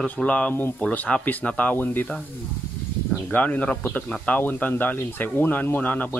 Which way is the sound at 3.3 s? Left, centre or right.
Left.